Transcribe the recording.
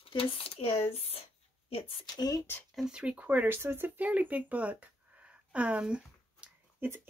This is, it's 8 3/4, so it's a fairly big book. It's